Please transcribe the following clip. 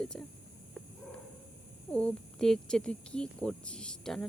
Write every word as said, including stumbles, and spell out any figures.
ও দেখছে তুই কি করছিস টানা।